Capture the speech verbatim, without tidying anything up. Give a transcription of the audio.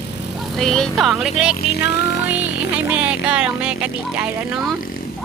ซื้อของเล็กๆน้อยๆให้แม่ก็แม่ก็ดีใจแล้วเนาะ